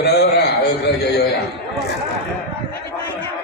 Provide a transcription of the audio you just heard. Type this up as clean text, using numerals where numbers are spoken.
เนอะนะ เยอะๆ นะ